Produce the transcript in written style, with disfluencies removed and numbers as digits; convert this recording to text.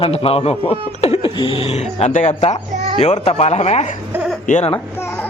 అంటున్నావు నువ్వు, అంతే కదా? ఎవరు తప్పాలమే ఏనా?